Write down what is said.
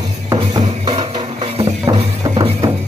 (no speech)